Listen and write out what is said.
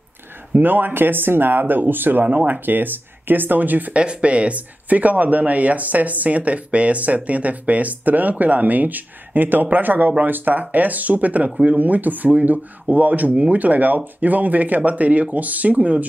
Não aquece nada, o celular não aquece. Questão de FPS, fica rodando aí a 60 FPS, 70 FPS tranquilamente. Então, para jogar o Brawl Stars é super tranquilo, muito fluido, o áudio muito legal. E vamos ver aqui a bateria com 5 minutos.